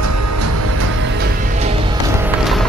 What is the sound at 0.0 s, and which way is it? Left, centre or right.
Music, right.